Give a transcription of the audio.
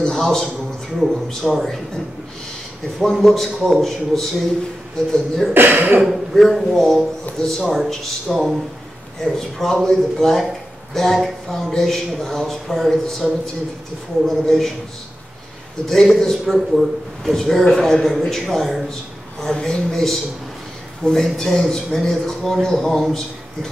The house and going through, I'm sorry. If one looks close, you will see that the rear wall of this arch is stone, and it was probably the back foundation of the house prior to the 1754 renovations. The date of this brickwork was verified by Richard Irons, our main mason, who maintains many of the colonial homes in